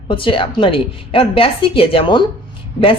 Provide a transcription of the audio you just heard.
হচ্ছে আপনারই। এবার বেসিকে যেমন।